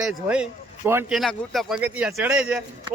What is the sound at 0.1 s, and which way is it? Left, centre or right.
Speech, centre.